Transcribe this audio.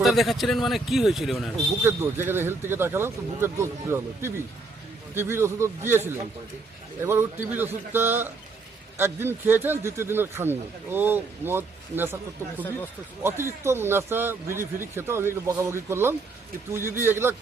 Doctor দেখাচ্ছিলেন, মানে কি হয়েছিল ওনার? ও বুকের দোষ, যেখানে হেলথ থেকে দেখালাম তো বুকের দোষ বেরোলো, টিবির ওষুধ ও দিয়েছিলেন। এবার ও টিবির ওষুধটা একদিন খেয়েছেন, দ্বিতীয় দিন আর খাননি। ও মদ নেশা করতো খুবই, অতিরিক্ত নেশা, বিড়ি ফিড়ি খেত। আমি একটু বকাবকি করলাম যে তুই যদি এগুলা